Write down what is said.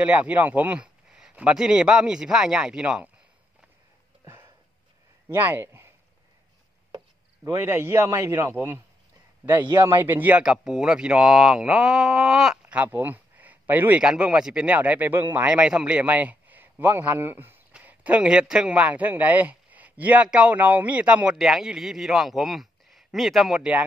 แรกพี่น้องผม บัดที่นี่บ่าวมีสิพาย้ายพี่น้อง ย้าย โดยได้เหยื่อใหม่พี่น้องผม ได้เหยื่อใหม่เป็นเหยื่อกะปูเนาะพี่น้องเนาะ ครับผม ไปลุยกันเบิ่งว่าสิเป็นแนวใด ไปเบิ่งหมายใหม่ทำเลใหม่ วังหัน เทิงเฮ็ดเทิงม้างเทิงใด เหยื่อเก่าเน่ามีแต่มดแดงอีหลีพี่น้องผม มีแต่มดแดง